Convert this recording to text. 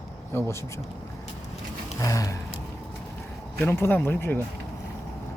이거 보십시오. 아, 이런 포도 한번 보십시오. 이거.